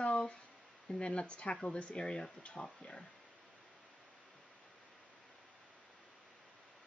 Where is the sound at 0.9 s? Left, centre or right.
Left.